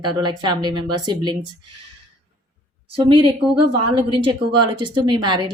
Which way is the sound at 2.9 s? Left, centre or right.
Centre.